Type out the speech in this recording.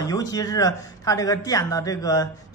尤其是它这个电的这个。